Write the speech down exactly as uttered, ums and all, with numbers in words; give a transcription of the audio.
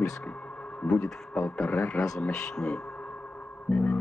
Будет в полтора раза мощнее.